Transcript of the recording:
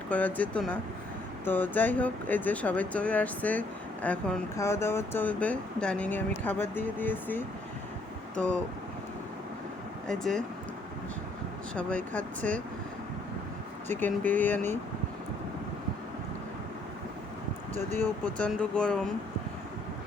করা যেত না। তো যাই হোক, এই যে সবাই চলে আসছে, এখন খাওয়া দাওয়া চলবে। ডাইনিংয়ে আমি খাবার দিয়ে দিয়েছি। তো এই যে সবাই খাচ্ছে চিকেন বিরিয়ানি, যদিও প্রচণ্ড গরম।